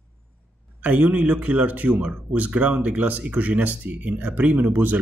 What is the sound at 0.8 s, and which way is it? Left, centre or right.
A man's voice, right.